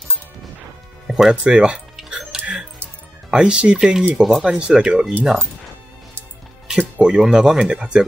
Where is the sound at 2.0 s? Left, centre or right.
Centre.